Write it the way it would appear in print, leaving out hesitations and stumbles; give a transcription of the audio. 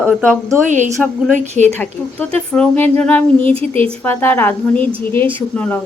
টক দই এই সবগুলোই খেয়ে থাকি। শুক্তোতে ফোড়নের জন্য আমি নিয়েছি তেজপাতা, রাঁধুনি, জিরে, শুকনো লঙ্কা।